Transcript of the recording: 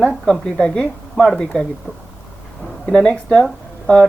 ಕಂಪ್ಲೀಟಾಗಿ ಮಾಡಬೇಕಾಗಿತ್ತು. ಇನ್ನು ನೆಕ್ಸ್ಟ್.